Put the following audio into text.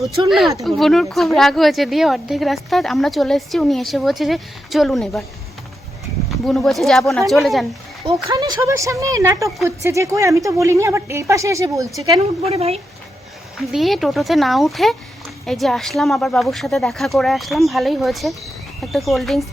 প্রচন্ড মাথা গরম। বুনুর খুব রাগ হয়েছে, দিয়ে অর্ধেক রাস্তা আমরা চলে এসেছি, উনি এসে বলছে যে চলুন এবার। বুনু বলছে যাবো না, চলে যান। ওখানে সবার সামনে নাটক করছে যে কই আমি তো বলিনি, আবার এই পাশে এসে বলছে কেন উঠবো রে ভাই। দিয়ে টোটোতে না উঠে এই যে আসলাম, আবার বাবুর সাথে দেখা করে আসলাম, ভালোই হয়েছে। একটা কোল্ড ড্রিঙ্কস।